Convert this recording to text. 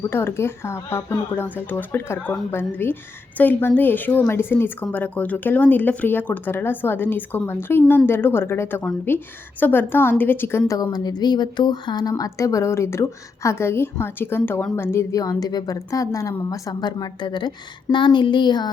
ಬಿಟ್ಟು ಅವ್ರಿಗೆ ಪಾಪುನು ಕೂಡ ಒಂದ್ಸಲ ತೋರಿಸ್ಬಿಟ್ಟು ಕರ್ಕೊಂಡು ಬಂದ್ವಿ. ಸೊ ಇಲ್ಲಿ ಬಂದು ಯಶು ಮೆಡಿಸಿನ್ ಇಸ್ಕೊಂಬರಕ್ಕೆ ಹೋದರು. ಕೆಲವೊಂದು ಇಲ್ಲೇ ಫ್ರೀಯಾಗಿ ಕೊಡ್ತಾರಲ್ಲ, ಸೊ ಅದನ್ನು ಇಸ್ಕೊಂಬಂದರು. ಇನ್ನೊಂದೆರಡು ಹೊರಗಡೆ ತೊಗೊಂಡ್ವಿ. ಸೊ ಬರ್ತಾ on the way chicken ತೊಗೊಂಬಂದಿದ್ವಿ. ಇವತ್ತು ನಮ್ಮ ಅತ್ತೆ ಬರೋರಿದ್ದರು, ಹಾಗಾಗಿ ಚಿಕನ್ ತೊಗೊಂಡು ಬಂದಿದ್ವಿ on the way ಬರ್ತಾ. ಅದನ್ನ ನಮ್ಮಮ್ಮ ಸಾಂಬಾರು ಮಾಡ್ತಾಯಿದ್ದಾರೆ. ನಾನಿಲ್ಲಿ.